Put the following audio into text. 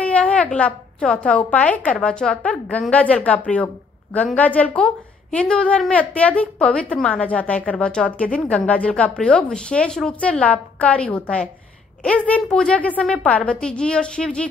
यह है अगला चौथा उपाय, करवा चौथ पर गंगा जल का प्रयोग। गंगा जल को हिंदू धर्म में अत्यधिक पवित्र माना जाता है। करवा चौथ के दिन गंगा जल का प्रयोग विशेष रूप से लाभकारी होता है। इस दिन पूजा के समय पार्वती जी और शिव जी।